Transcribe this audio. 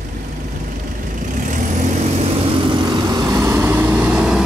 (no speech)